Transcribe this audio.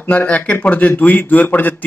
আপনার একের পরে যে 2, দুইয়ের পরে যে